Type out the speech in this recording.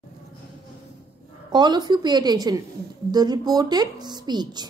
All of you pay attention. The reported speech.